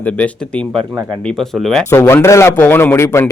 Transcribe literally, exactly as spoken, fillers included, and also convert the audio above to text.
The best theme park நான் கண்டிப்பாக சொல்லுவேன். ஸோ ஒண்டர்லா போகணும்னு முடிவு பண்ணிட்டீங்க.